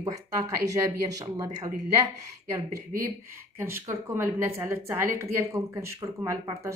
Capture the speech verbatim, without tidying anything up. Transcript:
بواحد الطاقة إيجابية ان شاء الله بحول الله يا رب الحبيب. كنشكركم البنات على التعاليق ديالكم، كنشكركم على ال partage.